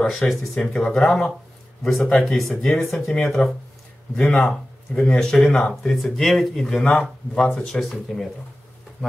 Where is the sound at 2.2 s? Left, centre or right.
Centre.